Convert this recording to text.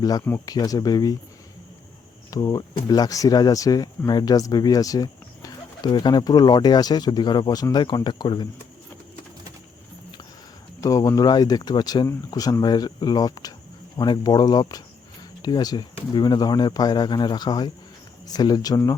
Black মুখী আছে baby, তো ব্ল্যাক সিরাজ আছে, ম্যাড্রাস বেবি আছে। তো এখানে পুরো লটে আছে, যদি কারো পছন্দ হয় কন্ট্যাক্ট করবেন। তো বন্ধুরা, এই দেখতে পাচ্ছেন কুষাণ ভাইয়ের লফট, অনেক বড় লফট, ঠিক আছে। বিভিন্ন ধরনের পায়রা এখানে রাখা হয় সেলের জন্য।